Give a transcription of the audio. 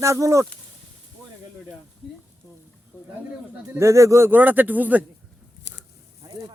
নাজমুল ওঠ। দে দে, গোড়াটাতে একটু ফুস দে।